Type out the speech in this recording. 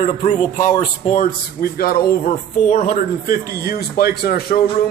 Approval Powersports. We've got over 450 used bikes in our showroom.